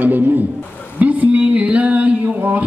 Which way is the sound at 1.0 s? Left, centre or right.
Right.